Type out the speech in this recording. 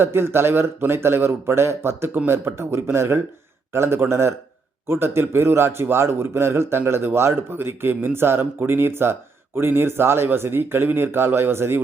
கூட்டத்தில் தலைவர், துணைத் தலைவர் உட்பட 10க்கும் மேற்பட்ட உறுப்பினர்கள் கலந்து கொண்டனர். கூட்டத்தில் பேரூராட்சி வார்டு உறுப்பினர்கள் தங்களது வார்டு பகுதிக்கு மின்சாரம், குடிநீர், சாலை வசதி, கழிவுநீர் கால்வாய் வசதி.